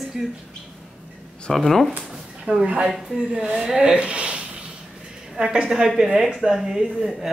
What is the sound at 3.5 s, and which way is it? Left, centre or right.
A woman's voice, centre.